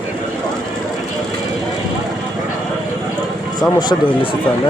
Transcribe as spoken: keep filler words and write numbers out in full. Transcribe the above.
Samo še do elisita.